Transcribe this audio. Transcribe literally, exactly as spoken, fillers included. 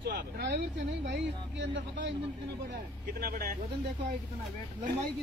Driver से नहीं भाई, इसके अंदर पता है इंजन कितना बड़ा है? कितना बड़ा है? वजन देखो आगे कितना, वेट लंबाई।